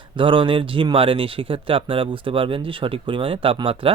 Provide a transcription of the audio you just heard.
ধরনের ঝিম মারেনি, সেক্ষেত্রে আপনারা বুঝতে পারবেন যে সঠিক পরিমাণে তাপমাত্রা।